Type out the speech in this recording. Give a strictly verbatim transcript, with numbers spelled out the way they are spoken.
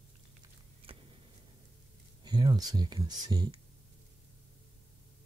Here also you can see.